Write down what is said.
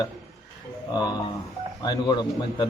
ఆయన కూడా మంచి పెద్ద.